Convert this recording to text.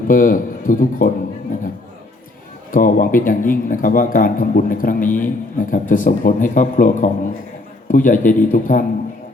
เบอร์ทุกๆคนนะครับ ก็หวังเป็นอย่างยิ่งนะครับว่าการทำบุญในครั้งนี้นะครับ จะส่งผลให้ครอบครัวของผู้ใหญ่ใจดีทุกท่าน